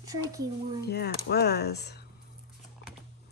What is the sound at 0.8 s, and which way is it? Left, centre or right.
Speech, left.